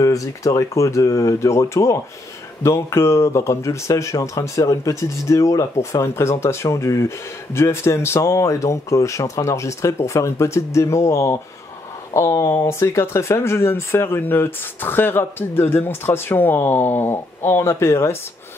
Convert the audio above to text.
Victor Echo de retour. Donc, comme tu le sais, je suis en train de faire une petite vidéo là pour faire une présentation du FTM 100 et donc je suis en train d'enregistrer pour faire une petite démo en C4FM. Je viens de faire une très rapide démonstration en APRS.